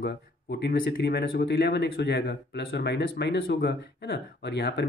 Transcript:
14 में से 3 माइनस होगा तो 11x हो जाएगा, प्लस और माइनस माइनस होगा, है ना। और यहाँ पर।